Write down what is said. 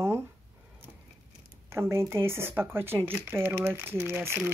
Também tem esses pacotinhos de pérola aqui, essa.